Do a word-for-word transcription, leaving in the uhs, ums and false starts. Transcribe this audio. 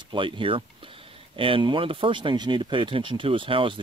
Plate here. And one of the first things you need to pay attention to is how is the